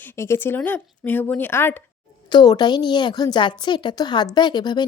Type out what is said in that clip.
এঁকেছিল না মেহবুনি আর্ট, তো ওটাই নিয়ে এখন যাচ্ছে। এটা তো হাত ব্যাগ, এভাবে।